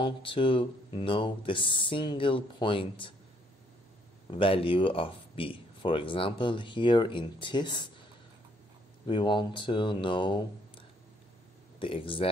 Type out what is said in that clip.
Want to know the single point value of B. For example, here in TISS, we want to know the exact